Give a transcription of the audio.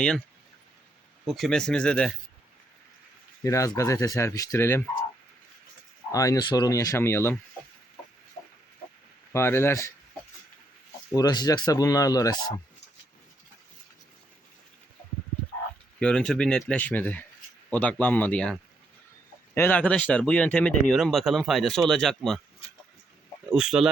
Bu kümesimize de biraz gazete serpiştirelim. Aynı sorunu yaşamayalım. Fareler uğraşacaksa bunlarla uğraşsın. Görüntü bir netleşmedi. Odaklanmadı yani. Evet arkadaşlar, bu yöntemi deniyorum. Bakalım faydası olacak mı? Ustalar.